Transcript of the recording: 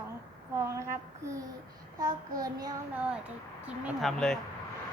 2 ฟองนะครับ คือถ้าเกินเนี้ยเราอาจจะกินไม่หมด ทำเลย นะครับ